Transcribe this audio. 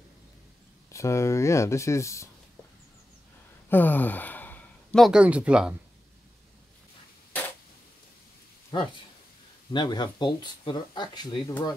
So yeah, this is not going to plan. Right, now we have bolts that are actually the right